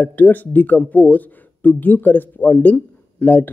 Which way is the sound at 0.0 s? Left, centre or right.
Left.